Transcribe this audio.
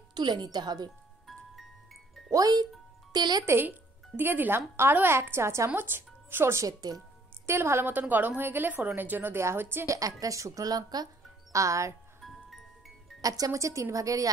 তুলে নিতে হবে। ওই তেলেতেই দিয়ে দিলাম আরও 1 চা চামচ সর্ষের তেল। তেল ভালো মতন গরম হয়ে গেলে ফোড়নের জন্য দেয়া হচ্ছে একটা শুকনো লঙ্কা আর 1 চামচের 3 ভাগের।